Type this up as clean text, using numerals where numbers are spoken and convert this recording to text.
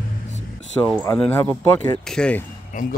So I didn't have a bucket. Okay, I'm